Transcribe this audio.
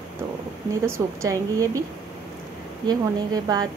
तो नहीं तो सूख जाएंगे ये भी। ये होने के बाद।